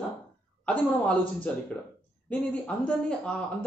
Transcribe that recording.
అది మనం ఆలోచించాలి. ఇక్కడ నేను ఇది అందరినీ.